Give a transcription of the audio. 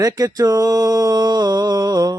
রেখেছো।